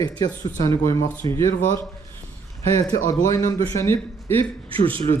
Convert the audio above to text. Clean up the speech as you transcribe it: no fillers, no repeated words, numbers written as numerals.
Ehtiyat su çəni qoymaq üçün yer var. Həyəti ağla ilə döşənib, ev kürsülüdür.